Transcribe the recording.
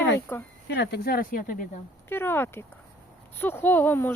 Айка, Піратик, зараз я тобі дам. Піратик. Сухого може.